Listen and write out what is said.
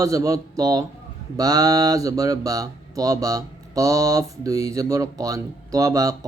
জবর ত, বা জবর বা, ত বা, কফ দুই জবর কন, ত বা।